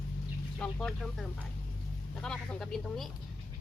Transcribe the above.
รองต้นเพิ่มเติมไป แล้วก็มาผสมกับดินตรงนี้